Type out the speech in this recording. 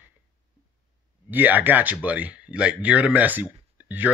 Yeah, I got you, buddy. Like, you're the messy. You're